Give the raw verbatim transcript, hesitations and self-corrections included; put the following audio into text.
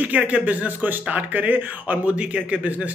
Care के business को start करें और मोदी केयर के बिजनेस।